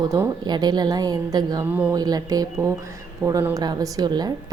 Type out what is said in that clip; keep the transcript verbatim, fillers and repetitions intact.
போதும். இடையிலலாம் எந்த கம்மோ இல்லை டேப்போ போடணுங்கிற அவசியம் இல்லை.